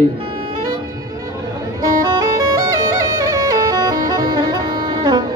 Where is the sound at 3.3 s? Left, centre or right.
Centre.